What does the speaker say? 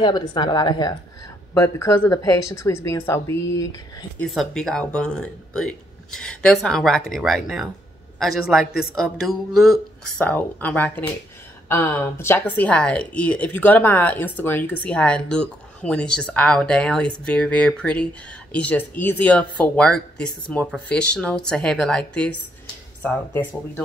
Hair, but it's not a lot of hair. But because of the passion twist being so big, it's a big old bun. But that's how I'm rocking it right now. I just like this updo look, so I'm rocking it. But y'all can see how it, if you go to my Instagram, you can see how it look when it's just all down. It's very, very pretty. It's just easier for work. This is more professional to have it like this. So that's what we do.